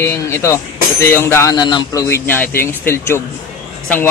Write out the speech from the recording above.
Ito yung daanan ng fluid niya. Ito yung steel tube. Isang